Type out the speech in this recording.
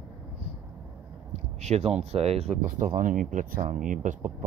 Siedzącej z wyprostowanymi plecami, bez podparcia.